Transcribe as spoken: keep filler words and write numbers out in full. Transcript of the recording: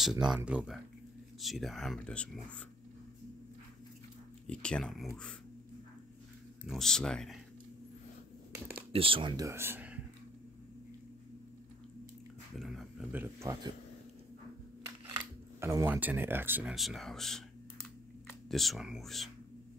It's a non-blowback. See, the hammer doesn't move. It cannot move. No slide. This one does. I better not, I better pop it. I don't want any accidents in the house. This one moves.